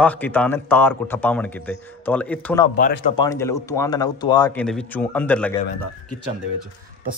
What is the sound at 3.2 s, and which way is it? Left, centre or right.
A man's voice, centre.